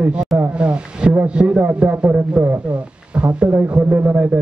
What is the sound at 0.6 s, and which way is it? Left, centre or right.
A man's voice, right.